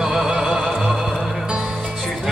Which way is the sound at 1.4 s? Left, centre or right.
Centre.